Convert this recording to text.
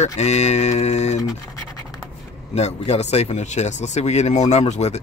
And no, we got a safe in the chest. Let's see if we get any more numbers with it.